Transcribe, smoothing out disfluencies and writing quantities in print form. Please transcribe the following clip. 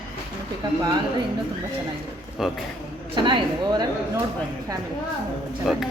ಇನ್ನು ಪಿಕಪ್ ಆದರೆ ಇನ್ನೂ ತುಂಬ ಚೆನ್ನಾಗಿರುತ್ತೆ. ಚೆನ್ನಾಗಿದೆ, ಓವರಾಲ್ ನೋಡ್ಬೋದು, ಫ್ಯಾಮಿಲಿ. ಚೆನ್ನಾಗಿದೆ.